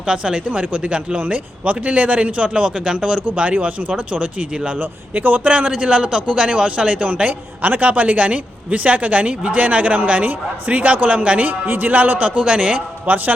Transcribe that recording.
అవకాశాలు అయితే మరి కొద్ది గంటలు ఉంది. 1 లేదా 2 చోట్ల 1 గంట వరకు భారీ వర్షం కూడా చూడొచ్చు ఈ జిల్లాల్లో. ఇక ఉత్తరాంధ్ర జిల్లాలో తక్కువగానే వర్షాలు అయితే ఉంటాయి. అనకాపల్లి కానీ, విశాఖ కానీ, విజయనగరం కానీ, శ్రీకాకుళం కానీ ఈ జిల్లాలో తక్కువగానే వర్షాలు.